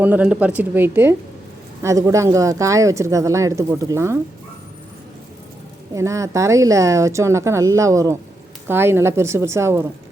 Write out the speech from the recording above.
ஒன்று ரெண்டு பறிச்சுட்டு போயிட்டு அது கூட அங்கே காய வச்சுருக்கிறதெல்லாம் எடுத்து போட்டுக்கலாம். ஏன்னா தரையில் வச்சோன்னாக்கா நல்லா வரும், காய் நல்லா பெருசு பெருசாக வரும்.